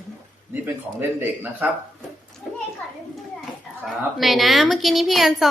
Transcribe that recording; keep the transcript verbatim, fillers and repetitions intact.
นี่เป็นของเล่นเด็กนะครับ ไม่ใช่ของเล่นผู้ใหญ่เหรอ ครับ ไหนนะ เมื่อกี้นี้พี่อันซ